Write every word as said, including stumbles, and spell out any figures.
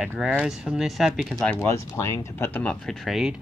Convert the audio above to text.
Rares from this set because I was planning to put them up for trade.